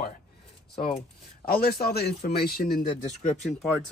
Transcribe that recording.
So I'll list all the information in the description part.